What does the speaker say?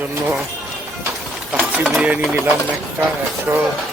জন্য কাচ্চি বিরিয়ানি নিলাম একটা 100।